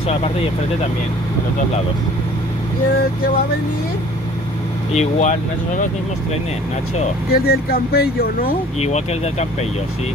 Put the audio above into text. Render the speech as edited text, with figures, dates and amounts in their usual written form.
Sola parte y enfrente también, en los dos lados. ¿Y el que va a venir? Igual, Nacho, son los mismos trenes, Nacho. Que el del Campello, ¿no? Igual que el del Campello, sí.